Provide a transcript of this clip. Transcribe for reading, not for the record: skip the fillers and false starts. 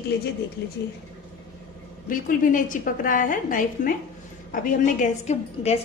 लीजिए, देख लीजिए, बिल्कुल भी नहीं चिपक रहा है नाइफ में। अभी हमने गैस